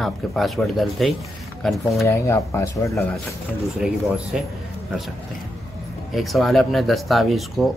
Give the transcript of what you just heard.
आपके पासवर्ड डलते ही कंफर्म हो जाएंगे, आप पासवर्ड लगा सकते हैं, दूसरे की पहुँच से कर सकते हैं। एक सवाल है, अपने दस्तावेज़ को।